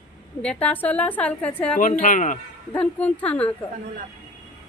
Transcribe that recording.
बेटा 16 साल के छै। कौन थाना? धनकुन थाना के।